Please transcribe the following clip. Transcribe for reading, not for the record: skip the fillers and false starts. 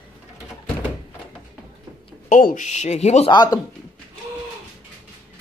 Oh shit, he was out the.